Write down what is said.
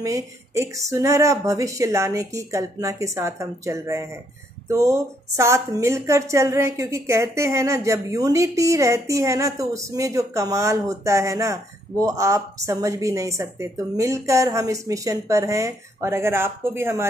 में एक सुनहरा भविष्य लाने की कल्पना के साथ हम चल रहे हैं। तो साथ मिलकर चल रहे हैं, क्योंकि कहते हैं ना, जब यूनिटी रहती है ना तो उसमें जो कमाल होता है ना वो आप समझ भी नहीं सकते। तो मिलकर हम इस मिशन पर हैं और अगर आपको भी हमारे